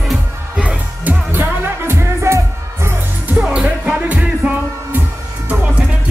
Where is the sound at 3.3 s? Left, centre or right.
Centre.